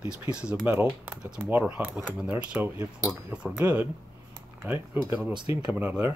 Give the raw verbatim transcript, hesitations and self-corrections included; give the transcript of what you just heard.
these pieces of metal. We've got some water hot with them in there, so if we're if we're good, right? Ooh, got a little steam coming out of there.